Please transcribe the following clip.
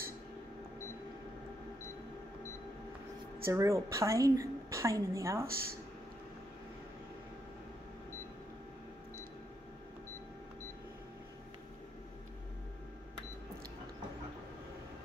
It's a real pain in the ass.